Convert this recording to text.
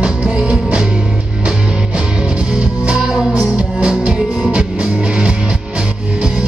Baby, I don't miss my baby.